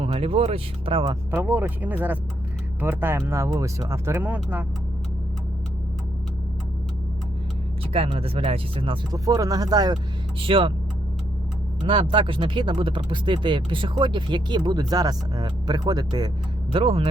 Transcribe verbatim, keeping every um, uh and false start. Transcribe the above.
Ліворуч, права праворуч, і ми зараз повертаємо на вулицю Авторемонтна. Чекаємо на дозволяючий сигнал світлофору. Нагадаю, що нам також необхідно буде пропустити пішоходів, які будуть зараз переходити дорогу.